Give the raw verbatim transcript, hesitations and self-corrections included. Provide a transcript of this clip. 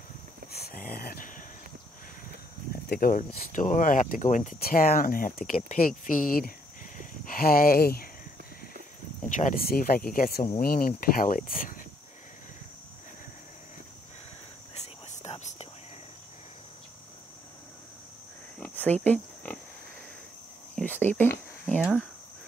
Sad. I have to go to the store. I have to go into town. I have to get pig feed, hay, and try to see if I could get some weaning pellets. Let's see what Stub's doing. Sleeping? You sleeping? Yeah?